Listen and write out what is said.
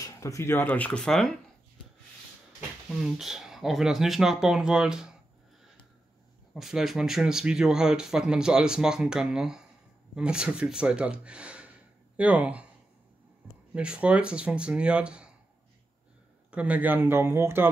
Das Video hat euch gefallen. Und auch wenn ihr das nicht nachbauen wollt, vielleicht mal ein schönes Video halt, was man so alles machen kann, ne? Wenn man zu viel Zeit hat. Ja, mich freut's, es funktioniert. Könnt mir gerne einen Daumen hoch da.